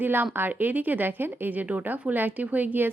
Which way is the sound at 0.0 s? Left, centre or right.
Right.